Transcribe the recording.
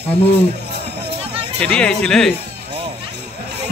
আমি খেদি আহিছিলে।